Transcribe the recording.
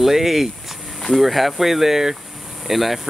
Late. We were halfway there, and I